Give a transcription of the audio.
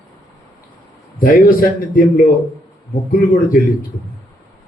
దైవ సాన్నిధ్యంలో మొక్కులు కూడా చెల్లించుకున్నారు.